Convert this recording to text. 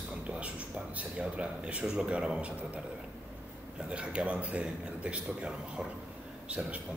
Con todas sus partes. Sería otra. Eso es lo que ahora vamos a tratar de ver. O sea, deja que avance el texto, que a lo mejor se responde.